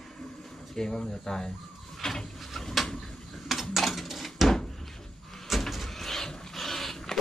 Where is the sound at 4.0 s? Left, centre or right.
Centre.